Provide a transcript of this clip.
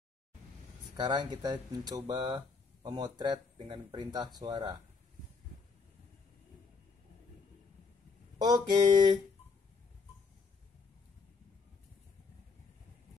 Sekarang kita mencoba memotret dengan perintah suara. Oke.